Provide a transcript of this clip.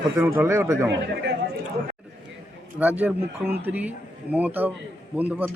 খতিয়ান উঠালে ওটা জমা হবে। রাজ্যের মুখ্যমন্ত্রী মমতা বন্দ্যোপাধ্যায়।